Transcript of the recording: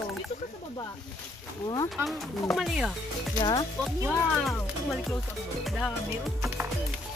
Dito ka sa baba. Oh? Ang mali ah. Yeah. Wow! Mali close up mo. Dami oh.